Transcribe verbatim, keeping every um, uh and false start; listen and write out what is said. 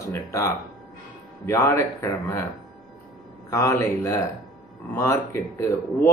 வியாழக்கிழமை காலையில் மார்க்கெட்டு.